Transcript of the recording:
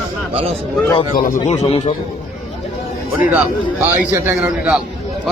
ভালো আছে। সব ভালো আছে, কোনো সমস্যা? ওটি ডাল, হ্যাঁ, ইসে ট্যাংরা ওটি ডাল।